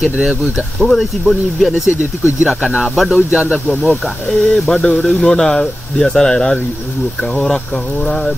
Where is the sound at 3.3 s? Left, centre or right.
Right.